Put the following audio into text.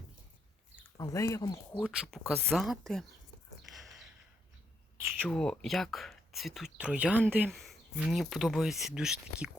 Але я вам хочу показати, що як цвітуть троянди. Мені подобаються дуже такі.